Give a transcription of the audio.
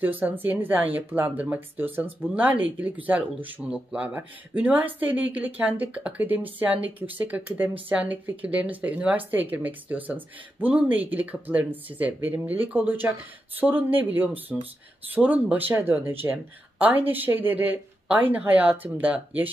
İstiyorsanız, yeniden yapılandırmak istiyorsanız bunlarla ilgili güzel oluşumluklar var. Üniversiteyle ilgili kendi akademisyenlik, yüksek akademisyenlik fikirleriniz ve üniversiteye girmek istiyorsanız bununla ilgili kapılarınız size verimlilik olacak. Sorun ne biliyor musunuz? Sorun başa döneceğim. Aynı şeyleri aynı hayatımda yaşayacağım.